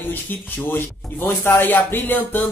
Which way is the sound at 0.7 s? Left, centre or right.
Left.